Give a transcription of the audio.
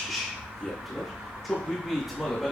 Çıkış yaptılar. Çok büyük bir ihtimalle ben